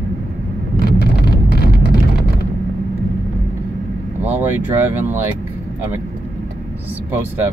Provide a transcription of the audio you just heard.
I'm already driving like I'm supposed to have